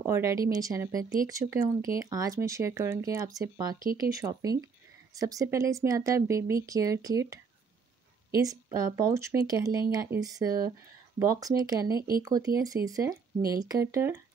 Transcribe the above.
Already मेरे channel पर देख चुके होंगे। आज मैं शेयर करूँगी आपसे बाकी की शॉपिंग। सबसे पहले इसमें आता है baby care kit. इस पाउच में कह लें या इस बॉक्स में कह लें, एक होती है scissor, nail cutter.